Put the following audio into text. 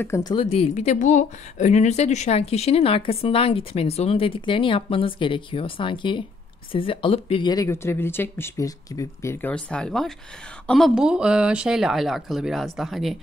Sıkıntılı değil. Bir de bu önünüze düşen kişinin arkasından gitmeniz, onun dediklerini yapmanız gerekiyor. Sanki sizi alıp bir yere götürebilecekmiş bir gibi bir görsel var. Ama bu şeyle alakalı biraz da hani.